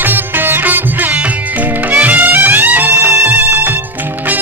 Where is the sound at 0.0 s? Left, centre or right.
Right.